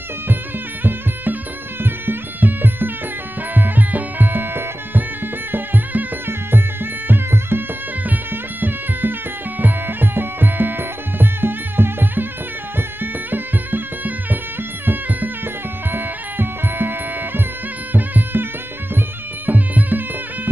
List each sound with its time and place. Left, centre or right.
0.8 s music: right
8.0 s music: right